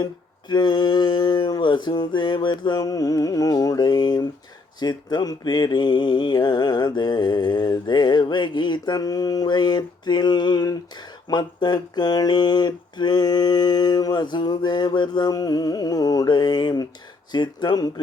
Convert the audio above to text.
வசுதேவர் தம்முடை சித்தம் பிரியாத தேவகி தன் வயிற்றில் மத்த களிற்று வசுதேவர் தம்முடை சித்தம்.